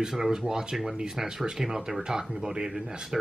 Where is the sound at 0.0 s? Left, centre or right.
Centre.